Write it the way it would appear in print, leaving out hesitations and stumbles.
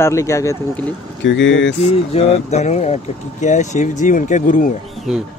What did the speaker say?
लेके आ गए थे उनके लिए? क्योंकि जो धनु क्या है, शिव जी उनके गुरु हैं।